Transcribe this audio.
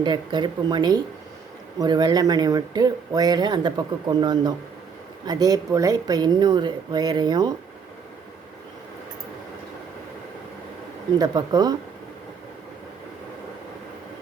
கருப்பு மணி ஒரு வெள்ளை மணி விட்டு ஒயரை அந்த பக்கம் கொண்டு வந்தோம். அதே போல் இப்போ இன்னொரு ஒயரையும் இந்த பக்கம்.